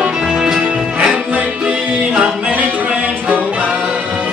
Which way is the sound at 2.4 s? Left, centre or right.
Right.